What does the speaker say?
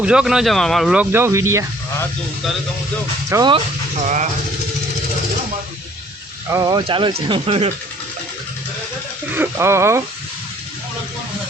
જો કે ન જો મારો બ્લોગ જો વિડીયા. હા, તું ઉતારે તો હું જાઉં. છો હા, ઓ ચાલુ છે. ઓહો.